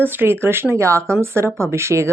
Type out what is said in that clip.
ஸ்ரீ கிருஷ்ண யாகம் சிறப்பு அபிஷேகம்.